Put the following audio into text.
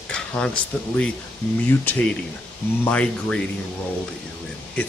Constantly mutating, migrating role that you're in.